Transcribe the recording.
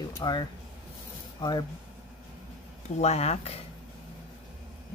Our black.